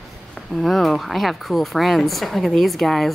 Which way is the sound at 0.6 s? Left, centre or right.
Centre.